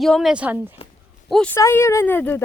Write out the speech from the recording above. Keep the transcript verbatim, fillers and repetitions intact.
위험해서 안 돼. 오, 사이렌 헤드다.